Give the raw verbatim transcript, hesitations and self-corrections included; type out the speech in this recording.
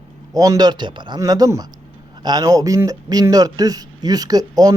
on dört yapar. Anladın mı? Yani o bin, bin dört yüz yüz kırk, on.